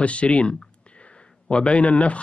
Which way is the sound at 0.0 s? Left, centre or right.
Left.